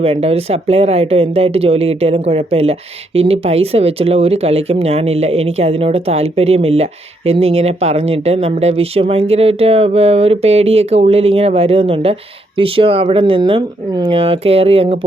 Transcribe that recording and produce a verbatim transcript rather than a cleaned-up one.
വേണ്ട, ഒരു സപ്ലയറായിട്ടോ എന്തായിട്ട് ജോലി കിട്ടിയാലും കുഴപ്പമില്ല. ഇനി പൈസ വെച്ചുള്ള ഒരു കളിക്കും ഞാനില്ല, എനിക്കതിനോട് താല്പര്യമില്ല എന്നിങ്ങനെ പറഞ്ഞിട്ട് നമ്മുടെ വിശ്വം ഭയങ്കരമായിട്ട് ഒരു പേടിയൊക്കെ ഉള്ളിലിങ്ങനെ വരുന്നുണ്ട്. വിശ്വം അവിടെ നിന്ന് കയറി അങ്ങ്.